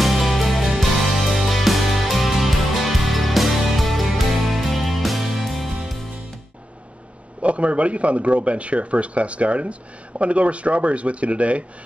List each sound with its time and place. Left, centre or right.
0.0 s music: centre
7.4 s speech: right